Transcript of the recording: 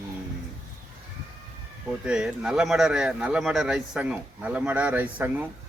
పోతే నల్లమడ రైతు సంఘం.